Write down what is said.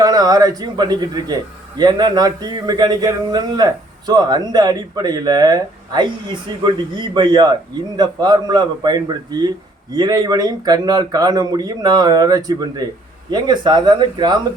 ஆராய்ச்சியும் பண்ணிக்கிட்டு இருக்கேன். ஏன்னா நான் டிவி மெக்கானிக்காக இருந்தேன்ல. ஸோ அந்த அடிப்படையில் I is equal to E by R இந்த ஃபார்முலாவை பயன்படுத்தி இறைவனையும் கண்ணால் காண முடியும். நான் ஆராய்ச்சி பண்ணுறேன். எங்க சாதாரண கிராமத்து.